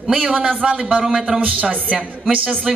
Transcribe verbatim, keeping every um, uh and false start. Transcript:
Ми його назвали барометром щастя. Ми щасливі.